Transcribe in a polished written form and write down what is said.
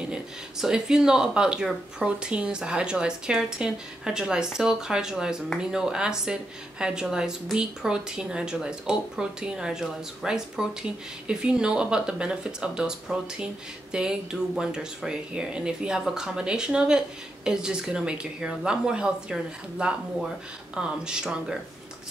So if you know about your proteins, the hydrolyzed keratin, hydrolyzed silk, hydrolyzed amino acid, hydrolyzed wheat protein, hydrolyzed oat protein, hydrolyzed rice protein, if you know about the benefits of those protein, they do wonders for your hair. And if you have a combination of it, it's just gonna make your hair a lot more healthier and a lot more stronger.